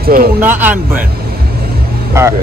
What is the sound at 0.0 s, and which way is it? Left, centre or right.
Speech, right.